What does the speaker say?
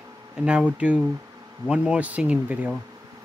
And I will do one more singing video.